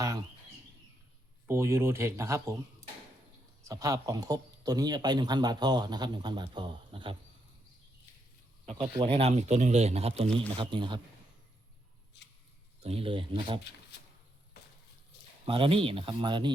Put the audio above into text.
าง โปรยูโรเทคนะครับผม สภาพกล่องครบตัวนี้เอาไป 1,000 บาทพอนะครับ 1,000 บาทพอนะครับ แล้วก็ตัวแนะนำอีกตัวหนึ่งเลยนะครับ ตัวนี้นะครับนี่นะครับ ตัวนี้เลยนะครับ มารานี่นะครับมารานี่